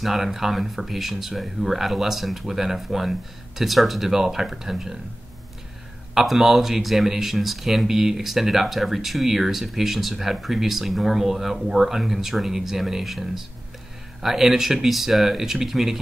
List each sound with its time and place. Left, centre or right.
0.0 s speech: centre
6.1 s speech: centre